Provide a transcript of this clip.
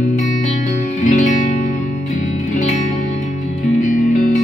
(no speech)